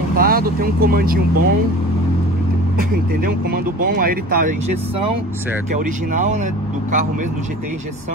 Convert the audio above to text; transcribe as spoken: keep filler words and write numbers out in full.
Montado, tem um comandinho bom, entendeu? Um comando bom, aí ele tá injeção, certo. Que é original, né? Do carro mesmo, do G T injeção.